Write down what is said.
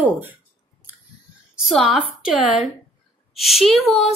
So after she was